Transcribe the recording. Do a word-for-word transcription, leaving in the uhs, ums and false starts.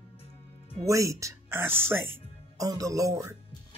Wait, I say, on the Lord.